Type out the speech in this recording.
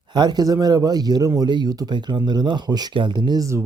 Herkese merhaba. Yarım Voley YouTube ekranlarına hoş geldiniz.